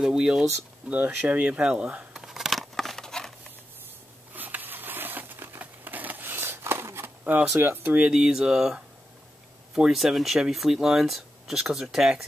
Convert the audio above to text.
The wheels, the Chevy Impala. I also got 3 of these 47 Chevy Fleetlines, just because they're taxi.